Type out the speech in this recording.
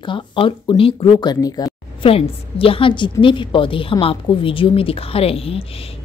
का और उन्हें ग्रो करने का। फ्रेंड्स, यहाँ जितने भी पौधे हम आपको वीडियो में दिखा रहे हैं,